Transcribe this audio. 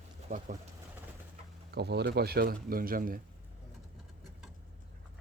Bak bak. Kafalar hep aşağıda döneceğim diye.